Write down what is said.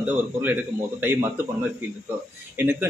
ஒரு பொருள் எடுக்கும் போது கை மரத்து போன மாதிரி ஃபீல் இருக்கும். எனக்கு.